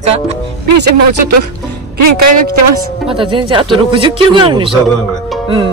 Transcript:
か？ビーちゃんもうちょっと限界が来てます。まだ全然あと60キロぐらいあるんでしょ。うん。